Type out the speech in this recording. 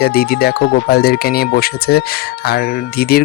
দিদি দেখো গোপালদেরকে নিয়ে বসেছে, আর দিদির।